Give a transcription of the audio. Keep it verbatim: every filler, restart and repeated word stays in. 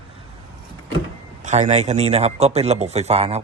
ภายในคันนี้นะครับ ก็เป็นระบบไฟฟ้านะครับ